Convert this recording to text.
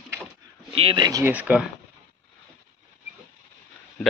ये देखिए इसका।